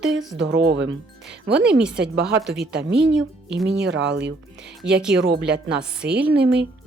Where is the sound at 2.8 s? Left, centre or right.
Right.